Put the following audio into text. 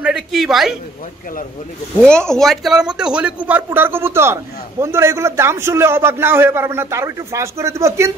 এটা কি ভাই? হোয়াইট কালারের মধ্যে হোলি কুপার পুটার কবুতর। বন্ধুরা এগুলোর দাম শুনলে অবাক না হয়ে পারবে না, তারও একটু ফ্লাশ করে দিব। কিন্তু।